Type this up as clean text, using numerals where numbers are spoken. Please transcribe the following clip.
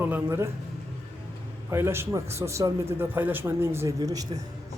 Olanları paylaşmak, sosyal medyada paylaşmanın en güzel yeri işte.